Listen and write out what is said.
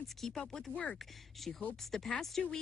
Keep up with work. She hopes the past 2 weeks.